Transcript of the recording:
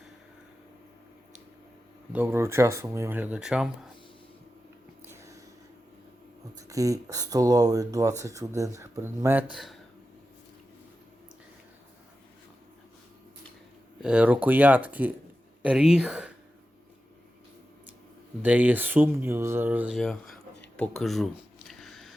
Доброго часу моїм глядачам. Отакий столовий 21 предмет. Рукоятки ріг. Де є сумнів, зараз я покажу.